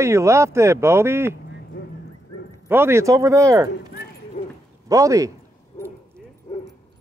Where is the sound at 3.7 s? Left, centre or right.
Left.